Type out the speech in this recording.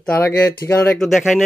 তার আগে ঠিকানাটা একটু দেখাই।